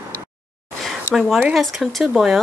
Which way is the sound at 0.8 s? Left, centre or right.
Centre.